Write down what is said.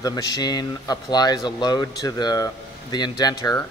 The machine applies a load to the indenter.